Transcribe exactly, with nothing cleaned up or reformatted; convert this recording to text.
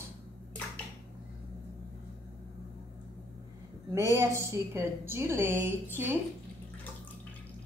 Meia xícara de leite.